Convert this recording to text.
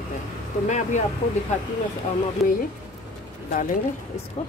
तो मैं अभी आपको दिखाती हूँ, हम अभी ये डालेंगे इसको।